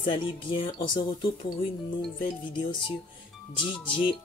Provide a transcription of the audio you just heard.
Allez bien. On se retrouve pour une nouvelle vidéo sur DJI.